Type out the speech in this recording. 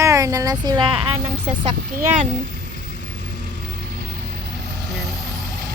Na nasiraan ng sasakyan. Yan.